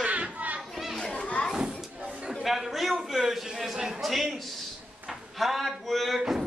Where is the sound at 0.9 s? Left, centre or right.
Left.